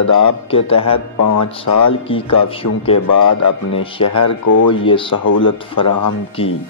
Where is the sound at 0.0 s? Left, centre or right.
Left.